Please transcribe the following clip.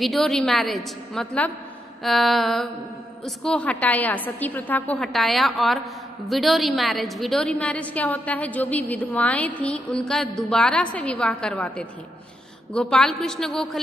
Window remarriage मतलब उसको हटाया, सती प्रथा को हटाया और window remarriage. Window remarriage क्या होता है? जो भी विधवाएं थीं उनका दोबारा से विवाह करवाते थे। गोपाल कृष्ण गोखले।